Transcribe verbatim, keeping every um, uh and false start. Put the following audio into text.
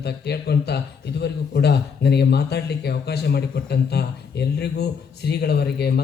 ಅಂತ ಕೇಳ್ಕೊಂತ, ಇದುವರೆಗೂ ಕೂಡ ನನಗೆ ಮಾತಾಡಲಿಕ್ಕೆ ಅವಕಾಶ ಮಾಡಿಕೊಟ್ಟಂಥ ಎಲ್ರಿಗೂ, ಶ್ರೀಗಳವರಿಗೆ.